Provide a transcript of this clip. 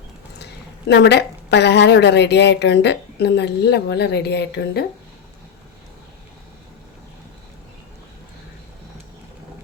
നമ്മുടെ പലഹാരം ഇവിടെ റെഡി ആയിട്ടുണ്ട്. നല്ലപോലെ റെഡി ആയിട്ടുണ്ട്.